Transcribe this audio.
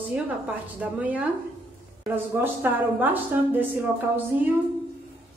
Na parte da manhã. Elas gostaram bastante desse localzinho.